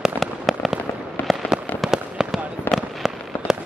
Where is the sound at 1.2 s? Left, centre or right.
Left.